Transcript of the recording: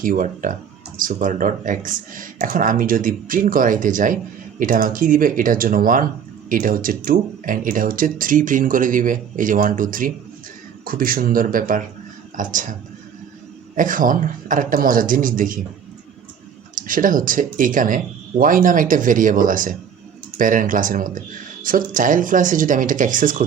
কিওয়ার্ডটা super dot x. এখন আমি যদি প্রিন্ট করাইতে যাই, এটা আমার কী দিবে? এটার জন্য 1, এটা হচ্ছে 2 অ্যান্ড এটা হচ্ছে 3 প্রিন্ট করে দিবে। এই যে 1 2 3, খুবই সুন্দর ব্যাপার। আচ্ছা, এখন আর একটা মজার জিনিস দেখি, সেটা হচ্ছে এখানে ওয়াই নামে একটা ভেরিয়েবল আছে প্যারেন্ট ক্লাসের মধ্যে। সো চাইল্ড ক্লাসে যদি আমি এটাকে অ্যাক্সেস করতে